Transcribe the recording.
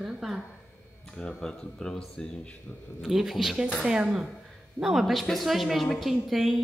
Gravar. Gravar tudo pra você, gente. E aí fica esquecendo. Não, é para as pessoas mesmo, quem tem.